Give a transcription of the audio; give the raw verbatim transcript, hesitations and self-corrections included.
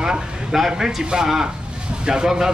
啊，来，免一百啊，假装他。